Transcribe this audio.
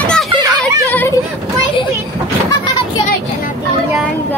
Natin yan.